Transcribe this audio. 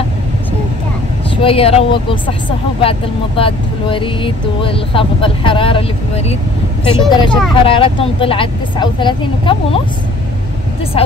شوية روقوا وصحصحوا بعد المضاد في الوريد والخافض الحرارة اللي في الوريد. تخيلوا درجة حرارتهم طلعت 39 وكم ونص؟